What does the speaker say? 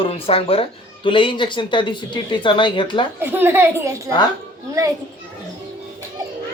करून सांग बरं, तुला इंजेक्शन त्या दिवशी टीटीचा नाही घेतला? नाही घेतला. हा? नाही.